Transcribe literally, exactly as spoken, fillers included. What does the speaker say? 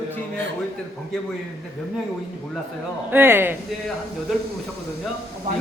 팀에 모일 때는 번개 모이는데 몇 명이 오신지 몰랐어요. 네. 근데 한 여덟 분 오셨거든요.